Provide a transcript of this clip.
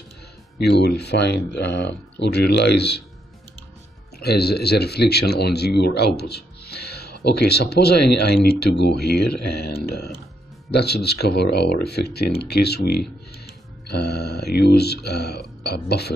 You will find or realize as a reflection on your output. Okay, suppose I need to go here and let's discover our effect in case we use a buffer.